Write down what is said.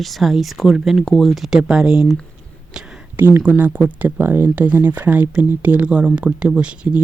Size করবেন, গোল দিতে পারেন, তিন কোনা করতে পারেন। তো এখানে ফ্রাই প্যানে তেল গরম করতে বসিয়ে দিয়ে।